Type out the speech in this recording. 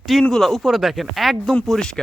টিনগুলো উপরে দেখেন একদম পরিষ্কার।